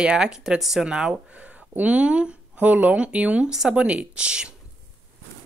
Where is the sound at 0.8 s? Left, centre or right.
Centre.